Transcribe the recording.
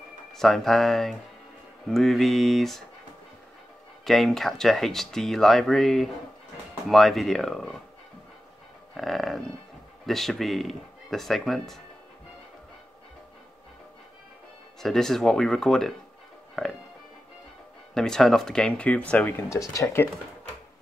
Simon Pang, movies, Game Capture HD library, my video. And this should be the segment. So this is what we recorded. All right. Let me turn off the GameCube so we can just check it.